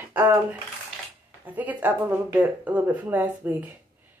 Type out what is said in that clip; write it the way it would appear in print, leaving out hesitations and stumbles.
I think it's up a little bit from last week.